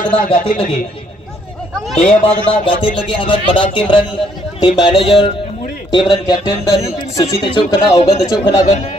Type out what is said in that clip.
ना गाती लगी निये बाद ना गाती लगी अगर बना team run team manager team run captain run सूचित चुक कना अवगत चुक कना बन।